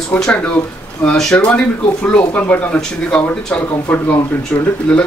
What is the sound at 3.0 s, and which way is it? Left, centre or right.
Speech, centre.